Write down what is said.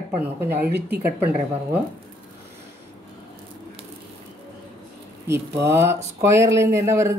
Cut பண்ணணும். கொஞ்சம் அழுத்தி கட் பண்ணுறேன் பாருங்க. இப்போ ஸ்கொயர்லேருந்து என்ன வருது?